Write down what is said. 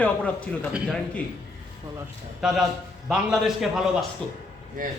অপরাধ ছিল তাদের, জানেন কি? তারা বাংলাদেশকে ভালোবাসতো।